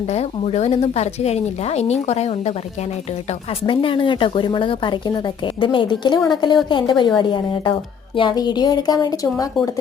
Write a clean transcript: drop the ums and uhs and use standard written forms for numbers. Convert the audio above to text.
മുഴുവനൊന്നും പറിച്ചു കഴിഞ്ഞില്ല, ഇനിയും കുറേ ഉണ്ട് പറിക്കാനായിട്ട് കേട്ടോ. ഹസ്ബൻഡാണ് കേട്ടോ കുരുമുളക് പറിക്കുന്നതൊക്കെ. ഇത് മെതിക്കലും ഉണക്കലും ഒക്കെ എന്റെ പരിപാടിയാണ് കേട്ടോ. ഞാൻ വീഡിയോ എടുക്കാൻ വേണ്ടി ചുമ്മാ കൂട്ടത്തിൽ.